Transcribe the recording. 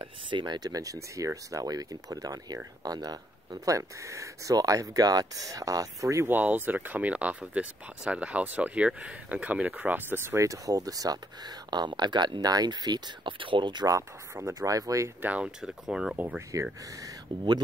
say my dimensions here so that way we can put it on here on the plan. So I have got three walls that are coming off of this side of the house out here and coming across this way to hold this up. I've got 9 feet of total drop from the driveway down to the corner over here. Wood.